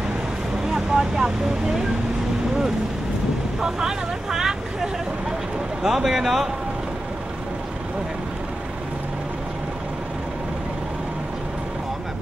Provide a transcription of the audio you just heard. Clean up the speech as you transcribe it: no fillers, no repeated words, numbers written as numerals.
เนี่ยปอจับดูสิ ของเขาน่ะมันพัก น้องเป็นไงน้อง ของแบบ